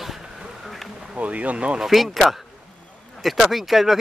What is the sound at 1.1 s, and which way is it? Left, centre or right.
Speech, right.